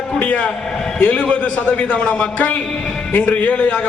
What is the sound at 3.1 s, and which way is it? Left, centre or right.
Speech, left.